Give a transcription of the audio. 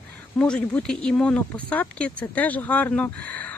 Можуть бути і монопосадки, це теж гарно.